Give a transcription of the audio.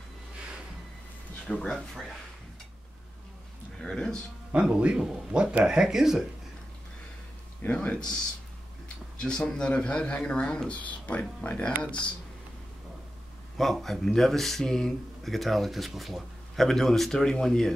Just go grab it for you. Here it is. Unbelievable. What the heck is it? You know, it's just something that I've had hanging around. It was by my dad's. Wow, I've never seen a guitar like this before. I've been doing this 31 years.